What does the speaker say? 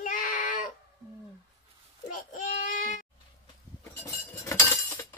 Ừ. Mẹ.